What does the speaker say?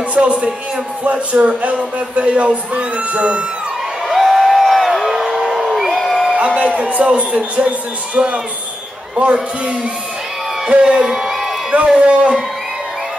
Toast to Ian Fletcher, LMFAO's manager. I make a toast to Jason Strauss, Marquise, Head, Noah.